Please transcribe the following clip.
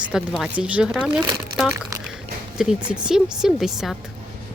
120 вже грамів, так, 37,70.